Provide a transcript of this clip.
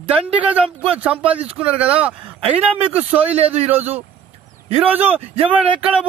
దండిగా సంపాదించుకున్నారు కదా, అయినా మీకు సోయి లేదు. ఈరోజు ఎవరు ఎక్కడ.